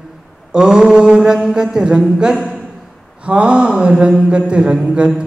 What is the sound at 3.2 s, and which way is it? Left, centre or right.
Mantra, right.